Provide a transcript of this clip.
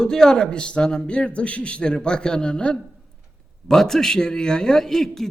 Suudi Arabistan'ın bir Dışişleri Bakanı'nın Batı Şeria'ya ilk